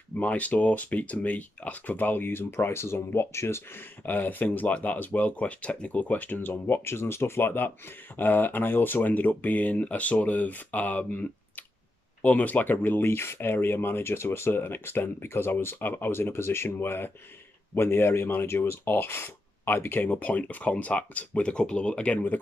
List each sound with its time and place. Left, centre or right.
0.2 s speech: left
4.0 s speech: left